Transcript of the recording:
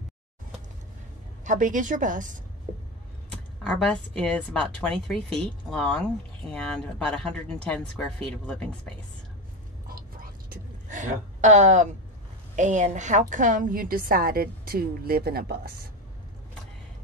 How big is your bus? Our bus is about 23 feet long and about 110 square feet of living space. All right. Yeah. And how come you decided to live in a bus?